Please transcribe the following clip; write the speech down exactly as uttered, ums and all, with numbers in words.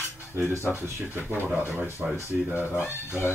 So you just have to shift the board out of the way slightly. See there, that there.